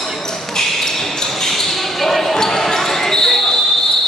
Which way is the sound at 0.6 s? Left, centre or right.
Centre.